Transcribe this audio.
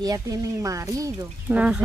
Ya tienen marido. Ajá.